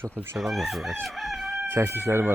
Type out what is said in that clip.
Çok da bir şey kalmadı ya. Kekliklerim var.